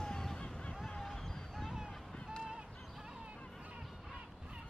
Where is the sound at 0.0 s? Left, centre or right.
Centre.